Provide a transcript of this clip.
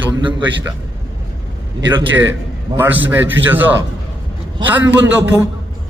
돕는 것이다. 이렇게 말씀해 주셔서 한 분도